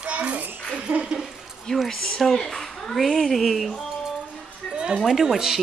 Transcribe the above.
You are so pretty. I wonder what she